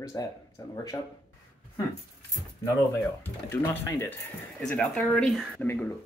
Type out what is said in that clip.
Where's that? Is that in the workshop? No lo veo. I do not find it. Is it out there already? Let me go look.